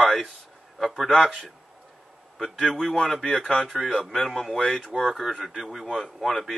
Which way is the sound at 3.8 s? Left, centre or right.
Centre.